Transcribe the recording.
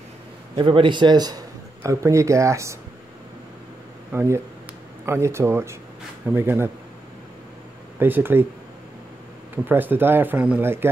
Everybody says open your gas on your torch, and we're going to basically compress the diaphragm and let